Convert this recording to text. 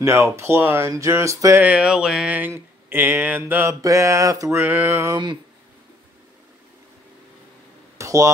No plungers failing in the bathroom.